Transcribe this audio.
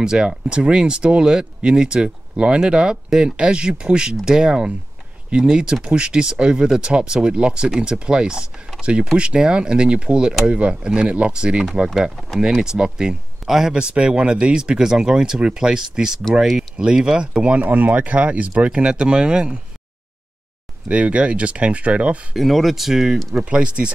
Comes out. To reinstall it, you need to line it up. Then as you push down, you need to push this over the top so it locks it into place. So you push down and then you pull it over and then it locks it in like that, and then it's locked in. I have a spare one of these because I'm going to replace this grey lever. The one on my car is broken at the moment. There we go, it just came straight off. In order to replace this